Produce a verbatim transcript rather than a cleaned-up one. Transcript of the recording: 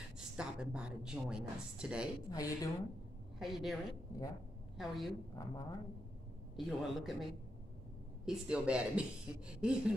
Stopping by to join us today. How you doing? How you doing? Yeah. How are you? I'm all right. You don't want to look at me? He's still mad at me. He's